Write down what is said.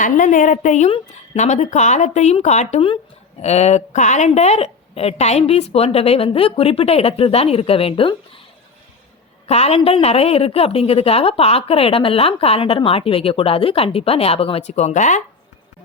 நல்ல நேரத்தையும் நமது காலத்தையும் காட்டும் calendar, time piece போன்றவை வந்து குறிப்பிட்ட இடத்தில் தான் இருக்க வேண்டும். காலண்டர் நிறைய இருக்குது அப்படிங்கிறதுக்காக பார்க்குற இடமெல்லாம் காலண்டர் மாட்டி வைக்கக்கூடாது. கண்டிப்பாக ஞாபகம் வச்சுக்கோங்க.